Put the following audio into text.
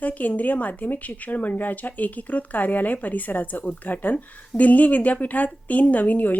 केंद्रीय माध्यमिक शिक्षण मंडळाच्या एकीकृत कार्यालय परिसराचं उद्घाटन. दिल्ली विद्यापीठात तीन नवीन योजना.